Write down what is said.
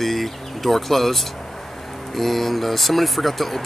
The door closed, and somebody forgot to open.